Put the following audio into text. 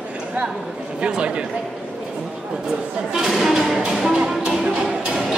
It feels like it.